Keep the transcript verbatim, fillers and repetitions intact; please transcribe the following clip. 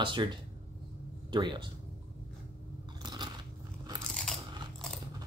Mustard Doritos.